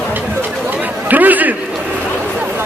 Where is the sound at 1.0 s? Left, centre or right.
Right.